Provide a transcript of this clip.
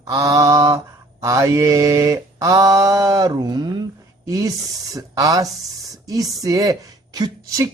아, 아예, 아룸, is, as, is의 규칙.